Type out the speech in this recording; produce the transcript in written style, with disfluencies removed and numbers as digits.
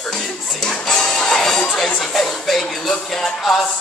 Did see. Hey Tracy, hey baby, look at us.